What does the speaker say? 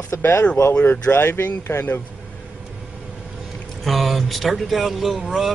Off the bat or while we were driving, kind of? Started out a little rough.